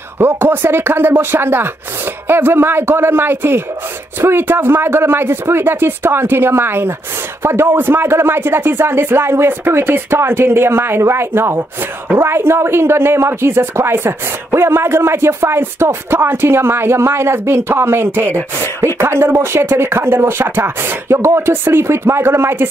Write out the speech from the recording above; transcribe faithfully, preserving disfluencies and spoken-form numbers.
Every my God Almighty, spirit of my God Almighty, spirit that is taunting your mind. For those, my God Almighty, that is on this line where spirit is taunting their mind right now. Right now, in the name of Jesus Christ. Where, my God Almighty, you find stuff taunting your mind. Your mind has been tormented. You go to sleep with my God Almighty.